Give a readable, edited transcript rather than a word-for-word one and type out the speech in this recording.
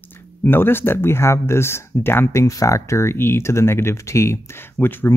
Notice that we have this damping factor e to the negative t, which